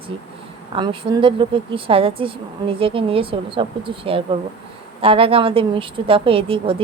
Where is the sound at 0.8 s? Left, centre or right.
Centre.